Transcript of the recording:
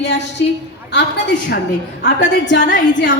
আসছি আপনাদের সামনে। আপনাদের জানাই যে।